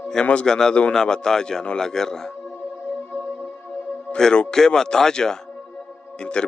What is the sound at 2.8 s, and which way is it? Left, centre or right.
Music, left.